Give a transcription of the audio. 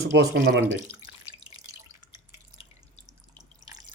పోసుకుందామండి.